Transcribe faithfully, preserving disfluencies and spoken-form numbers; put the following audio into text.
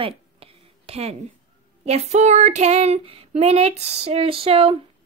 Ten. Yeah, four, ten minutes or so.